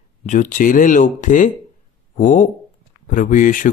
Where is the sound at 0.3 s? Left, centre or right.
Left.